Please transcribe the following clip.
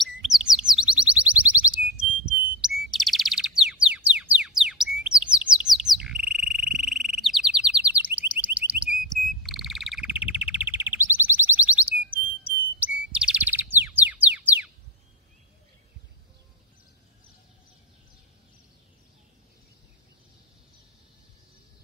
(no speech)